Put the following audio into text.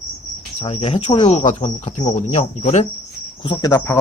자, 이게 해초류 같은 거거든요. 이거를 구석에다 박아.